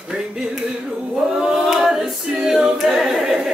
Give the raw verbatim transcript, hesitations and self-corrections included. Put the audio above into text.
Bring me little water, Sylvie.